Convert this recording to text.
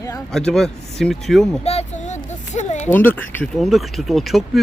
Acaba simit yiyor mu? Ben şunu dursana. Onu da küçült, onu da küçült. O çok büyük.